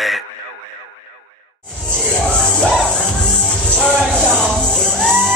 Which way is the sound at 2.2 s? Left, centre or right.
Centre.